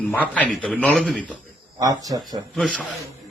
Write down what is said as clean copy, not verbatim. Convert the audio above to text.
মাথায় নিতে হবে, নলেজে নিতে হবে। আচ্ছা আচ্ছা। তুমি।